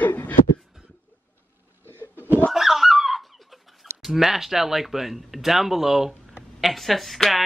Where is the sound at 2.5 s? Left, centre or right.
Centre.